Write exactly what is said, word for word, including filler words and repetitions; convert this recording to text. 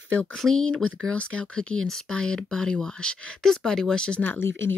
Feel clean with Girl Scout Cookie inspired body wash. This body wash does not leave any